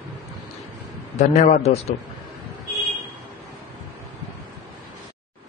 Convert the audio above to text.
धन्यवाद दोस्तों।